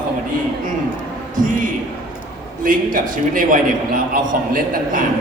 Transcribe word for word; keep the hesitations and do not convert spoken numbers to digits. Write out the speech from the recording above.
Comedy อืม ที่ลิงก์กับชีวิตในวัยเด็กของเราเอาของเล่นต่าง